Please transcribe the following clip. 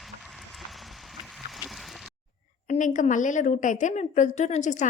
And ఇంకా మల్లెల route అయితే మేము ప్రొద్దుటూరు నుంచి స్టార్ట్.